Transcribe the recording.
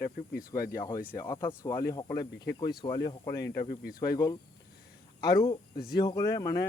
Interview পিছুৱাই দিয়া হৈছে। অৰ্থাৎ ছোৱালীসকলে, বিশেষকৈ ছোৱালীসকলে ইণ্টাৰভিউ পিছুৱাই গ'ল আৰু যিসকলে মানে।